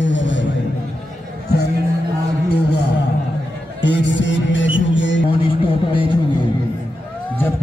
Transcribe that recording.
होगा भाई, फाइनल आज ही होगा। एक से एक मैच होंगे, non stop match होंगे। जब।